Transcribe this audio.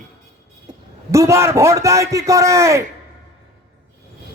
দুবার ভোট দেয় কি করে?